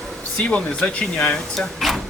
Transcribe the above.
Всі вони зачиняються.